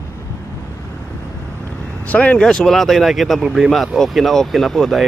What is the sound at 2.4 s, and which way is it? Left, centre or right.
Speech, centre.